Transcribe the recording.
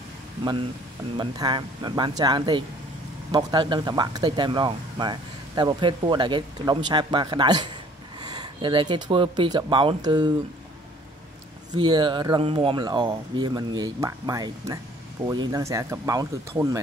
មិនថាមិនបានច្រើនទេ បុកទៅដឹងតែបាក់ខ្ទេចតែម្ដងបាទ។ តែប្រភេទពួកដែលគេដុំឆែបបាទក្តៅដែលគេធ្វើពីកាបោន គឺវារឹងមាំល្អ វាមិនងាយបាក់បែកណា ព្រោះយើងដឹងស្រាប់កាបោនគឺធន់មែន។